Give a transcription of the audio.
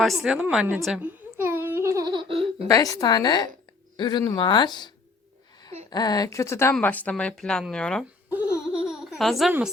Başlayalım mı anneciğim? 5 tane ürün var. Kötüden başlamayı planlıyorum. Hazır mısın?